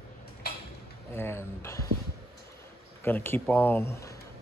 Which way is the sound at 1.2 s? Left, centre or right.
Centre.